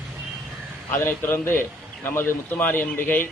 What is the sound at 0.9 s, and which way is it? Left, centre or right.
A man's voice, left.